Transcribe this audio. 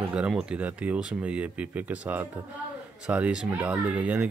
गर्म होती रहती है, उसमें ये पीपे के साथ सारी इसमें डाल देगा, यानी।